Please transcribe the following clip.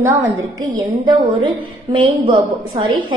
தான் வந்திருக்கு. எந்த ஒரு மெயின் வேர்பு, sorry.